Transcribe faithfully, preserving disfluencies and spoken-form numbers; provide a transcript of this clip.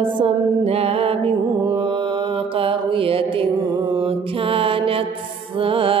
قصمنا من قرية كانت.